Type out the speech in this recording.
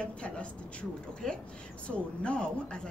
Tell us the truth, okay? So now, as